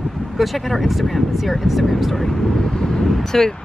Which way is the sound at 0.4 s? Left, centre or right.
Centre.